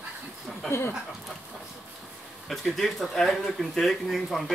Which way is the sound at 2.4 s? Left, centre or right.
Centre.